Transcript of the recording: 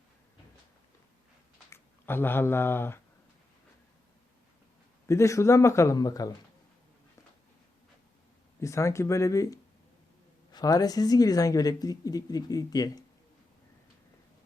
Allah Allah. Bir de şuradan bakalım bakalım. Bir sanki böyle bir fare sesi geliyor sanki böyle bidik bidik bidik bidik diye.